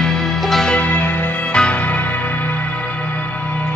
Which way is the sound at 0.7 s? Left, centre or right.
Left.